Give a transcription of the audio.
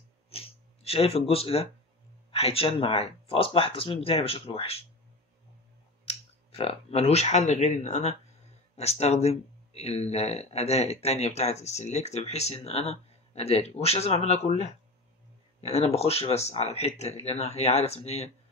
شايف الجزء ده هيتشال معايا، فأصبح التصميم بتاعي بشكل وحش. فملهوش حل غير ان أنا استخدم الأداة التانية بتاعة ال select، بحيث ان أنا اداري، ومش لازم اعملها كلها، يعني أنا بخش بس على الحتة اللي أنا هي عارف ان هي.